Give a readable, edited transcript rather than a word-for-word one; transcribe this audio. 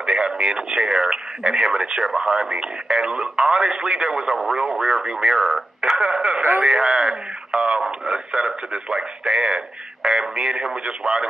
They had me in a chair and him in a chair behind me. And honestly, there was a real rear view mirror that they had set up to this like stand. And me and him were just riding.